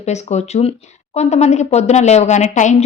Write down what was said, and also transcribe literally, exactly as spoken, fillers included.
చెప్పేసుకోవచ్చు. కొంతమందికి పొద్దున లేవగానే టైం.